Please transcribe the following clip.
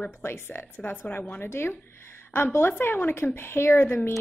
Replace it. So that's what I want to do. But let's say I want to compare the mean.